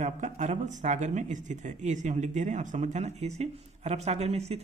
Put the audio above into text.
आपका अरब सागर में स्थित है। ए से हम लिख दे रहे हैं, आप समझ जाना, ए से अरब सागर में स्थित।